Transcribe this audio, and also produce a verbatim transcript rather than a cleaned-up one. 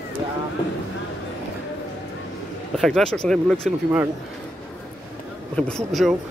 Dan ga ik daar straks nog even een leuk filmpje maken. Nog even de voeten zo.